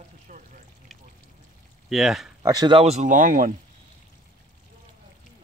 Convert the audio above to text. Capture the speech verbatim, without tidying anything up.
Yeah. Actually, that was the long one.